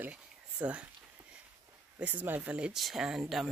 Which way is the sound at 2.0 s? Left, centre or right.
Right.